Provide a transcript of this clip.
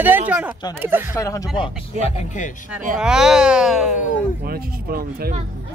Then Jonah. Jonah, is that straight $100? Yeah. Like in cash. Wow. Why don't you just put it on the table?